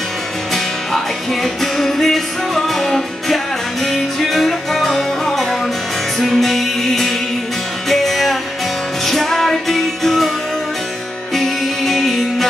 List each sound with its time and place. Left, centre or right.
0.9 s music: centre
11.3 s music: centre